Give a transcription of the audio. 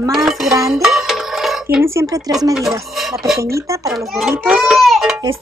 Más grande. Tienen siempre tres medidas. La pequeñita para los huevitos.